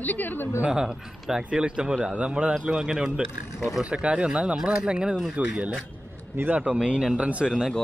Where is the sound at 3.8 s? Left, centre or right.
Right.